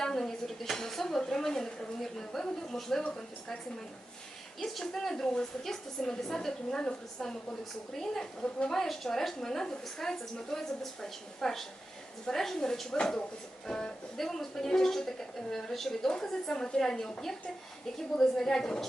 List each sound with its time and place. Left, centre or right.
0.0 s dishes: centre
1.2 s a woman's voice: centre
4.6 s a woman's voice: centre
8.4 s a woman's voice: left
8.7 s a woman's voice: centre